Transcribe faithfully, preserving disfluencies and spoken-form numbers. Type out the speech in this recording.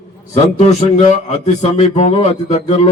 సంతోషంగా అతి సమీపంలో, అతి దగ్గరలో.